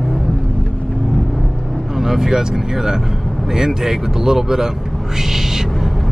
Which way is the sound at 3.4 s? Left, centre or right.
Centre.